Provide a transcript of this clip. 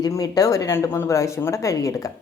തിരുമ്മിയിട്ട് ഒരു 2-3 പ്രാവശ്യം കൂടെ കഴുകിയെടുക്കാം.